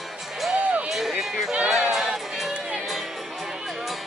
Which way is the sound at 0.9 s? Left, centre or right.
Centre.